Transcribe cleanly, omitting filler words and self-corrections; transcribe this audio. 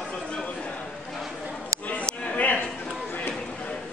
3,50.